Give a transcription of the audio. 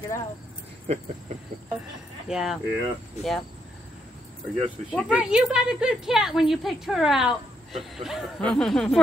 Get out. Yeah. Yeah. Yeah. I guess if she Well, Brent, you got a good cat when you picked her out.